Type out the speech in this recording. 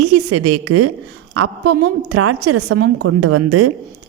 மெல்கிசேதேக்கு அப்பமும் திராட்சரசமும் கொண்டு வந்து.